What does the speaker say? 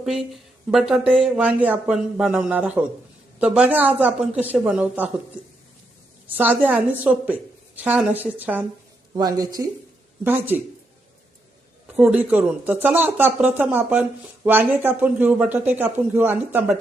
बटाटे वांगे आपण बनवणार आहोत. तर बघा आज आपण कसे बनवत आहोत ते. साधे आणि सोपे छान अशी छान वांग्याची भाजी फोडी करून. तर चला आता प्रथम आपण वांगे कापून घेऊ, बटाटे कापून घेऊ आणि टमाटे.